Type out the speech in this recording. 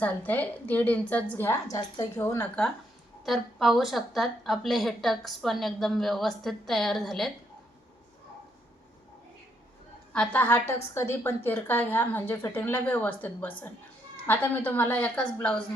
चालतंय, 1.5 इंचच घ्या, जास्त घेऊ नका. तर पाहू शकतात आपले हे टक्स पण एकदम व्यवस्थित तयार झालेत. आता हा टक्स कधी पण तिरका घ्या, म्हणजे फिटिंगला व्यवस्थित बसेल. आता मी तुम्हाला एकाच ब्लाऊज.